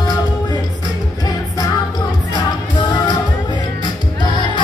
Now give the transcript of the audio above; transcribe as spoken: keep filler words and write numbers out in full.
Can't stop, won't stop glowing. But